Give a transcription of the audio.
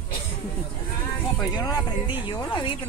No, pues yo no la aprendí, yo la vi, pero